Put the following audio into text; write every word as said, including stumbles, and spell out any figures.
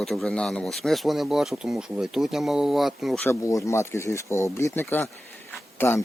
Вже наново смислу не бачу, тому що вже й тут маловато. Ну, ще було матки з гірського облітника. Там.